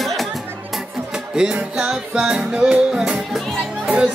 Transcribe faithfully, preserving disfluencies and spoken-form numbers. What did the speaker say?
In life I know.